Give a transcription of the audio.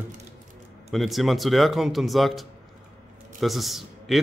Wenn jetzt jemand zu dir herkommt und sagt, das ist